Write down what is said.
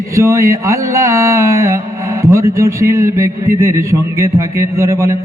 নিশ্চয় আল্লাহ ধৈর্যশীল ব্যক্তিদের সঙ্গে থাকেন। জোরে বলেন।